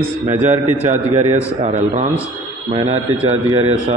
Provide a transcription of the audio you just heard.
Majority charge carriers are electrons, minority charge carriers.